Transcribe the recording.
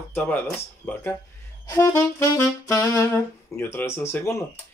Octavadas va acá. Y otra vez el segundo.